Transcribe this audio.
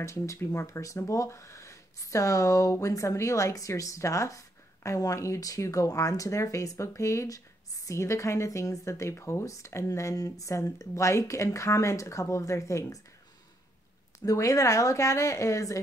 Our team to be more personable. So when somebody likes your stuff, I want you to go onto their Facebook page, see the kind of things that they post, and then send like and comment a couple of their things. The way that I look at it is